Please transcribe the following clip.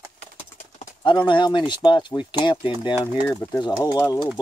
I don't know how many spots we've camped in down here, but there's a whole lot of little